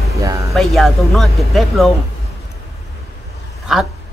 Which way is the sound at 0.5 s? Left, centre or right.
Centre.